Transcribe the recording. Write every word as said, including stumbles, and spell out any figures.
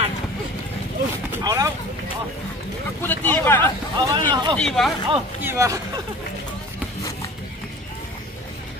เอาแล้ว กูจะจีบอ่ะ จีบอ่ะจีบอ่ะ